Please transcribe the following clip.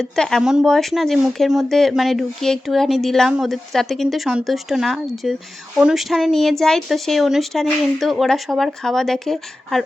তো এমন বয়স না যে মুখের মধ্যে মানে ঢুকিয়ে একটুখানি দিলাম, ওদের তাতে কিন্তু সন্তুষ্ট না। যে অনুষ্ঠানে নিয়ে যাই তো সেই অনুষ্ঠানে কিন্তু ওরা সবার খাওয়া দেখে আর।